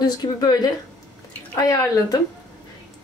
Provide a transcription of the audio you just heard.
Gördüğünüz gibi böyle ayarladım.